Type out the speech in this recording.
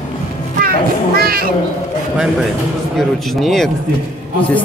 Маме. Ручник.